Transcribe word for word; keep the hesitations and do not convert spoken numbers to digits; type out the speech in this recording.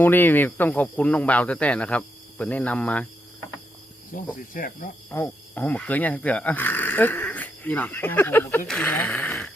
นี่นี่ต้องขอบคุณน้องบ่าวแต่ๆนะครับเปิดแนะนำมา ส่งสีแซ่บเนาะ เอาเอามาเกยเนี่ยเตืออ่ะ นี่นะ ผมบ่เคยกินนะ